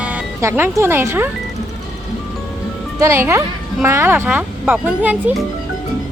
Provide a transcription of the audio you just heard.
อยากนั่งตัวไหนคะ ตัวไหนคะ ม้าเหรอคะ บอกเพื่อนๆสิ